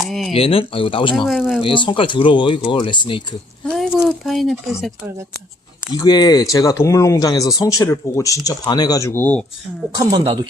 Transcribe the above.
얘는 아이고 나오지 마. 아이고, 아이고, 아이고. 얘 성깔 더러워 이거 rat snake. 아이고, 파인애플 색깔 같다. 이게 제가 동물농장에서 성체를 보고 진짜 반해가지고 꼭 한번 나도.